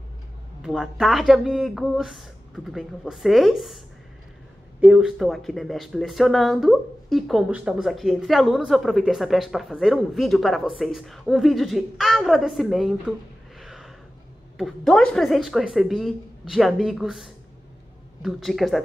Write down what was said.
Boa tarde, amigos! Tudo bem com vocês? Eu estou aqui na EMESP lecionando e, como estamos aqui entre alunos, eu aproveitei essa brecha para fazer um vídeo para vocês. Um vídeo de agradecimento por dois presentes que eu recebi de amigos do Dicas da